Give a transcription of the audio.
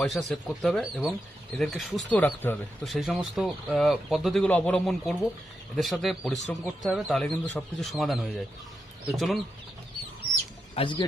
পয়সা সেভ করতে হবে এবং এদেরকে সুস্থ রাখতে হবে। তো সেই সমস্ত পদ্ধতিগুলো অবলম্বন করব, এদের সাথে পরিশ্রম করতে হবে, তাহলে কিন্তু সব কিছু সমাধান হয়ে যায়। তো চলুন আজকে।